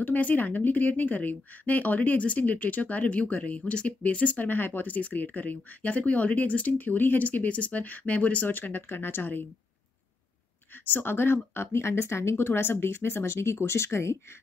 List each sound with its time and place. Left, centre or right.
0.0 s speech: left
10.9 s speech: left